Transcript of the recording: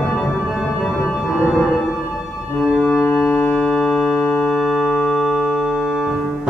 (no speech)